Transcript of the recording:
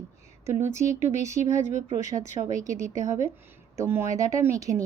তো লুচি একটু বেশি ভাজবো, প্রসাদ সবাইকে দিতে হবে। তো ময়দাটা মেখে নিই।